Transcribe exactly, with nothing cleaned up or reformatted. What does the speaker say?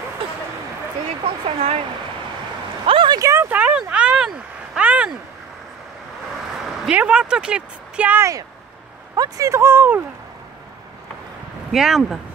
C'est des fonctionnaires. Oh, regarde, Anne, Anne, Anne! Viens voir toutes les petites pierres. Oh, que c'est drôle! Regarde.